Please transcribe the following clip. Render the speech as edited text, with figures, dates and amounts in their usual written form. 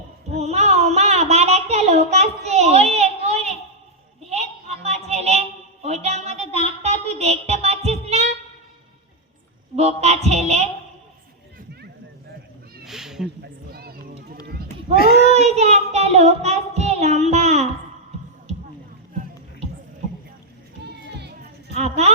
ওমা ওমা, আবার একটা লোক আসছে। কই রে, কই রে? ধেত খাপা ছেলে, ওইটা আমাদের ডাক্তার, তুই দেখতে পাচ্ছিস না? বোকা ছেলে। ওই যে একটা লোক আসছে লম্বা। আবার।